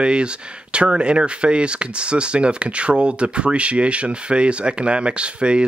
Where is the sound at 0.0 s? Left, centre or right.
Right.